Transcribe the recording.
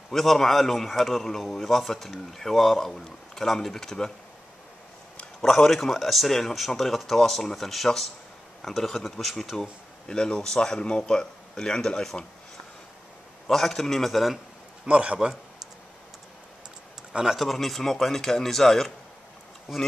ويظهر معاه اللي هو محرر، اللي هو اضافه الحوار أو الكلام اللي بيكتبه. وراح اوريكم السريع شلون طريقه التواصل مثلا الشخص عن طريق خدمة PushMe To إلى اللي هو صاحب الموقع اللي عنده الايفون. راح اكتب هني مثلا مرحبا، أنا اعتبر هني في الموقع هني كاني زاير، وهني.